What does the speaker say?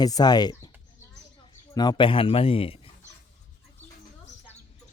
ให้ใช้เนาะ ไปหั้นมานี่